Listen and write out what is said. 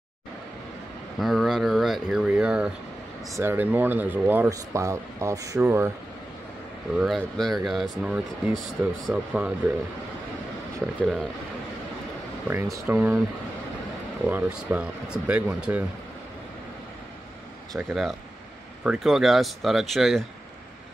All right, here we are. Saturday morning, there's a water spout offshore right there, guys, northeast of South Padre. Check it out. Rainstorm, water spout. It's a big one too. Check it out. Pretty cool, guys. Thought I'd show you.